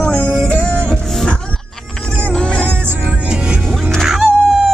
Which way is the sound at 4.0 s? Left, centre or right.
Centre.